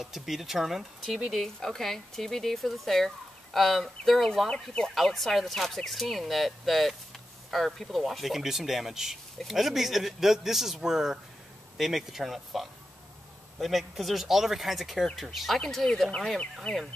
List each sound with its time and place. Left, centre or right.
0.0 s speech: centre
4.5 s speech: centre
4.9 s speech: centre